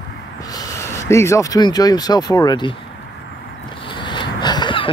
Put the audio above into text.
He's off to enjoy himself already.